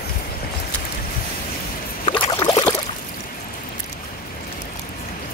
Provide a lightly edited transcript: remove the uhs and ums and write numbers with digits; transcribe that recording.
(no speech)